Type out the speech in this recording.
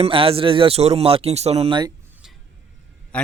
As గా showroom మార్కింగ్స్తో ఉన్నాయి.